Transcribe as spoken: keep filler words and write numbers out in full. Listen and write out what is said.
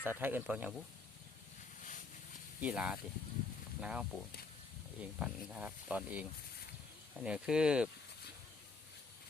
ษาไทยเอิ้นพออย่างบุ ยี่หลาติ น้าปลูก เองพันธุ์นะครับ ตอนเอง อันนี้คือ